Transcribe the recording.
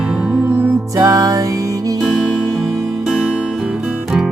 ใจ